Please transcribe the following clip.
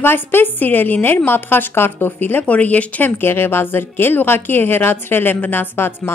Եվ այսպես, սիրելիներ, մատղաշ կարտոֆիլը, որը ես չեմ կեղևազրկել, ուղղակի հեռացրել եմ վնասված